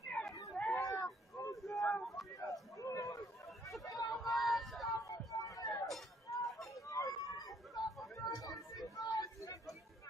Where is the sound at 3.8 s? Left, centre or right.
Left.